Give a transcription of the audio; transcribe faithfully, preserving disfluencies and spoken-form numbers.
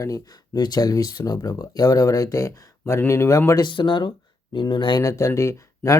నువ్వు చదివిస్తున్నావు ప్రభు. ఎవరెవరైతే మరి నిన్ను వెంబడిస్తున్నారు, నిన్ను నాయన తండ్రి.